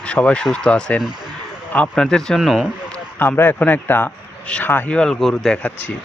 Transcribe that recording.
সবাই সুস্থ আছেন। আপনাদের জন্য আমরা এখন একটা শাহিওয়াল গরু দেখাচ্ছি।